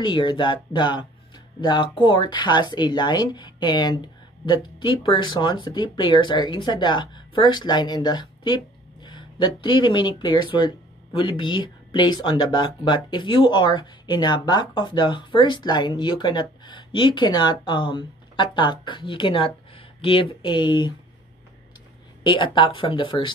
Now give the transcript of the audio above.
Earlier that the court has a line and the three persons, the three players are inside the first line, and the three remaining players will be placed on the back. But if you are in the back of the first line, you cannot attack, you cannot give a attack from the first.